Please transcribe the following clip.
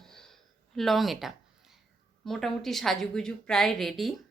Long এটা। মোটামুটি সাজুগুজু প্রায় রেডি।